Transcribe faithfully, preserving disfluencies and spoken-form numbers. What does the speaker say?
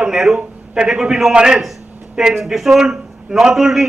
Nehru that there could be no one else. They disowned not only